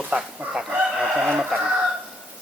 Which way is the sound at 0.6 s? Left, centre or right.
Centre.